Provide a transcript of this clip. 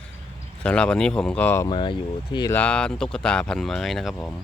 สำหรับวันนี้ผมก็มาอยู่ที่ร้านตุ๊กตาพันไม้นะครับผม